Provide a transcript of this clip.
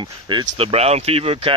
It's the Brown Fever Cat.